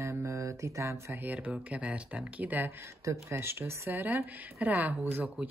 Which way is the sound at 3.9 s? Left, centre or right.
Right.